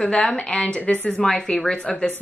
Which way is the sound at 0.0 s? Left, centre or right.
Centre.